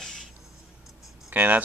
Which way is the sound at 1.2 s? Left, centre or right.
Right.